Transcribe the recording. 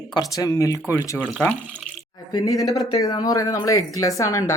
കുറച്ച് മിൽക്ക് ഒഴിച്ചു കൊടുക്കാം. പിന്നെ ഇതിന്റെ പ്രത്യേകത എന്ന് പറയുന്നത് നമ്മൾ എഗ്ലെസ് ആണ്.